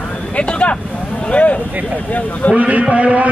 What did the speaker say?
Kuldeep Pahalwan.